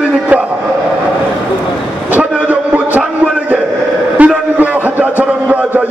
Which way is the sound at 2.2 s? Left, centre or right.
Right.